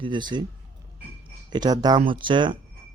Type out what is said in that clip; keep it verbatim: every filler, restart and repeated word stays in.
দিতেছি। এটার দাম হচ্ছে।